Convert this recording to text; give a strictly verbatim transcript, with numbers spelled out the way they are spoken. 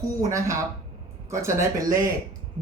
คู่นะครับ ก็จะได้เป็นเลข